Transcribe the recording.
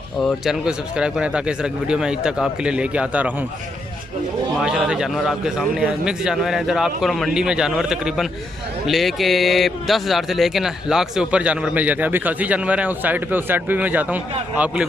और चैनल को सब्सक्राइब करें ताकि इस तरह की वीडियो मैं ईद तक आपके लिए लेके आता रहूँ। माशाअल्लाह से जानवर आपके सामने है, मिक्स जानवर हैं। इधर आपको ना मंडी में जानवर तकरीबन लेके 10,000 से लेके ना लाख से ऊपर जानवर मिल जाते हैं। अभी खसी जानवर हैं उस साइड पे भी मैं जाता हूँ आपके लिए।